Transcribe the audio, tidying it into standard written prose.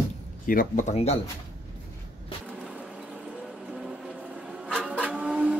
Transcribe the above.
Hirap matanggal.